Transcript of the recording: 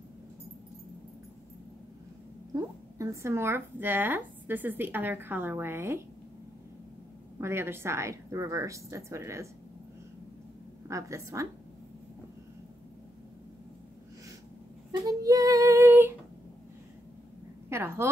Ooh, and some more of this. This is the other colorway, or the other side, the reverse, that's what it is, of this one. And then yay! Got a whole